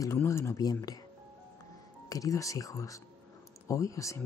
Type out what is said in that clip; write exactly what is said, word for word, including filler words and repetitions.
El uno de noviembre. Queridos hijos, hoy os